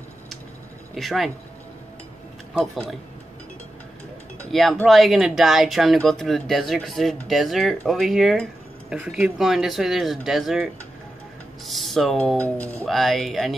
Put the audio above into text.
A shrine. Hopefully. Yeah, I'm probably gonna die trying to go through the desert, because there's a desert over here. If we keep going this way, there's a desert. So I need.